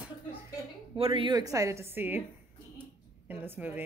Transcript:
What are you excited to see in this movie?